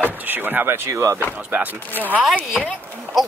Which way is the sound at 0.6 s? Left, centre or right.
Right.